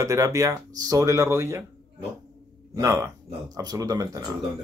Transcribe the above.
¿Terapia sobre la rodilla? No. Nada. Nada. Absolutamente nada. Absolutamente.